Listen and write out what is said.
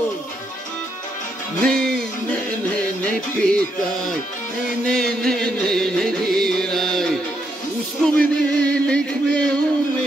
Ne, ne, ne, ne pitaj, ne, ne, ne, ne, ne diraj, uspomene nek me.